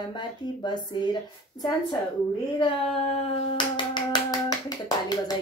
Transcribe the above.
माथि बसेर जान्छ उडेर। खै त ताली बजाइ।